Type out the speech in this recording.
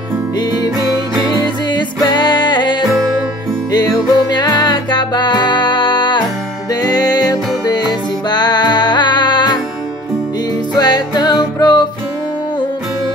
E me desespero, eu vou me acabar dentro desse bar. Isso é tão profundo.